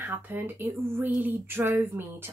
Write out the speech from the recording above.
Happened, it really drove me to